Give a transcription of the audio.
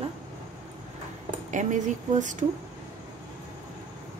M is equals to.